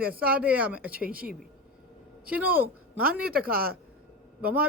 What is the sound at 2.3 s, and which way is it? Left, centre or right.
Speech, centre.